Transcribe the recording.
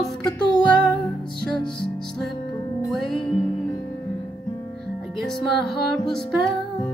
But the words just slip away. I guess my heart was bound.